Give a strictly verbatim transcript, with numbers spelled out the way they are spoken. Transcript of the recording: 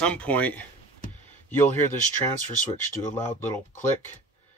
At some point, you'll hear this transfer switch do a loud little click.